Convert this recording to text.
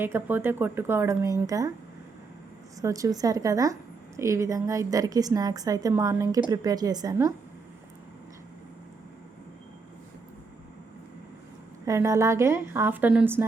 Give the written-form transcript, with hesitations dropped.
లేకపోతే కొట్టుకోవడమే ఇంకా. సో చూసారు కదా, ఈ విధంగా ఇద్దరికి స్నాక్స్ అయితే మార్నింగ్కి ప్రిపేర్ చేశాను. అండ్ అలాగే ఆఫ్టర్నూన్.